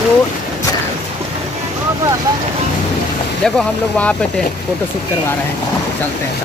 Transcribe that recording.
तो देखो हम लोग वहाँ पे थे, फोटो शूट करवा रहे हैं, चलते हैं।